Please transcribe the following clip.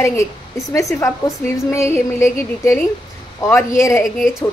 इसमें सिर्फ आपको स्लीव्स में ये मिलेगी डिटेलिंग और ये रहेंगे।